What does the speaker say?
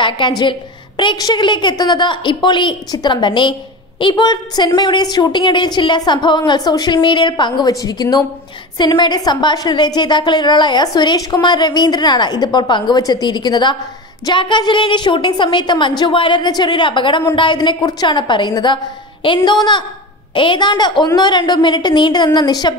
Jack and ജിൽ പ്രേക്ഷകരിലേക്ക് എത്തുന്നത് ഇപ്പോൾ ഈ ചിത്രം തന്നെ. ഇപ്പോൾ സിനിമയുടെ ഷൂട്ടിങ്ങിനിടയിൽ ചില സംഭവങ്ങൾ സോഷ്യൽ മീഡിയയിൽ പങ്കുവച്ചിരിക്കുന്നു. സിനിമയുടെ സംഭാഷണ രചയിതാക്കളിൽ ഒരാളായ സുരേഷ് കുമാർ രവീന്ദ്രനാണ് ഇതിപ്പോൾ പങ്കുവച്ചെത്തിയിരിക്കുന്നത്. ജാക്ക് ആൻഡ് ജില്ലിന്റെ ഷൂട്ടിംഗ് സമയത്ത് മഞ്ജു വാര്യറിന് ചെറിയൊരു അപകടമുണ്ടായതിനെ കുറിച്ചാണ് പറയുന്നത്. എന്തോന്ന് ഏതാണ്ട് 1-2 മിനിറ്റ് നീണ്ടുനിന്ന നിശബ്ദ